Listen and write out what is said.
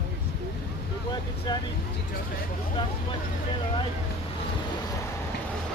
Good working, Sammy. Back to working together, eh?